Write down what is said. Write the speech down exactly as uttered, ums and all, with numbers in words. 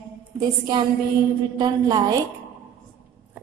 This can be written like.